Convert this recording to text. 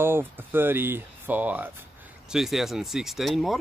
1235, 2016 model.